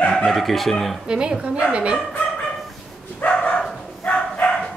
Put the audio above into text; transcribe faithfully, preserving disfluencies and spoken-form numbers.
Medication, yeah. Mei Mei, you come here, Mei Mei.